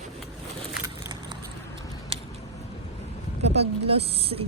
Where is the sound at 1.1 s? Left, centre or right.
Centre.